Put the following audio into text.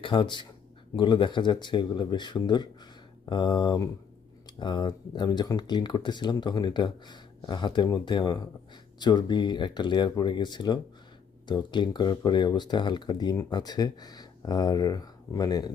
খাঁজগুলো দেখা যাচ্ছে, এগুলো বেশ সুন্দর। আমি যখন ক্লিন করতেছিলাম তখন এটা হাতের মধ্যে চর্বি একটা লেয়ার পড়ে গেছিলো। তো ক্লিন করার পরে অবস্থা, হালকা ডিম আছে আর মানে।